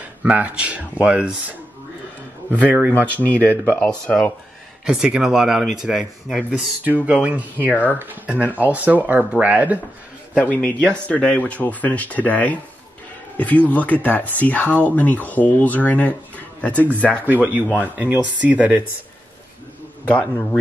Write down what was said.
Match was very much needed, but also has taken a lot out of me today. I have this stew going here, and then also our bread that we made yesterday, which we'll finish today. If you look at that, see how many holes are in it? That's exactly what you want. And you'll see that it's gotten